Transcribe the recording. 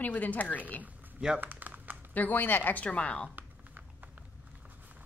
With integrity. Yep. They're going that extra mile.